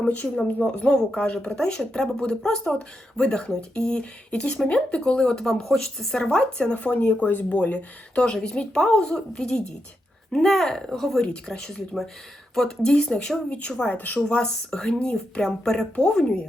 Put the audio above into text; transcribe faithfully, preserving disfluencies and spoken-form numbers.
Мечів нам зно- знову каже про те, що треба буде просто от видихнути. І якісь моменти, коли от вам хочеться сорватися на фоні якоїсь болі, теж візьміть паузу, відійдіть. Не говоріть краще з людьми. От дійсно, якщо ви відчуваєте, що у вас гнів прям переповнює,